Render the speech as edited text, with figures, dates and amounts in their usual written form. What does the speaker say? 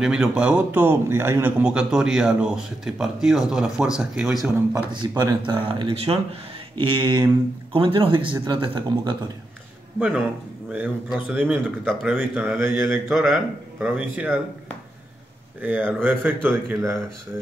Emilio Pagotto, hay una convocatoria a los partidos, a todas las fuerzas que hoy se van a participar en esta elección. Coméntenos de qué se trata esta convocatoria. Bueno, es un procedimiento que está previsto en la ley electoral provincial, a los efectos de que las